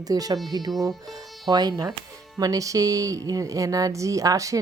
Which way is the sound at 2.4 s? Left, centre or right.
Right.